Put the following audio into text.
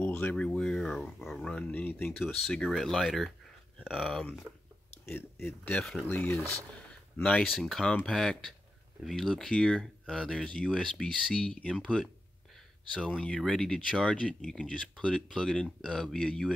Everywhere or run anything to a cigarette lighter. It definitely is nice and compact. If you look here, there's USB-C input. So when you're ready to charge it, you can just plug it in via